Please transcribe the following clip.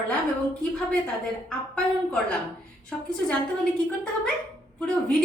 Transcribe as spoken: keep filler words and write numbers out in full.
এবং কিভাবে তাদের আপ্যায়ন করলাম, সবকিছু জানতে হলে কি করতে হবে? পুরো ভিডিও।